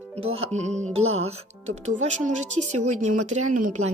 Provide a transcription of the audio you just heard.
Благ. Тобто у вашому житті сьогодні в матеріальному плані.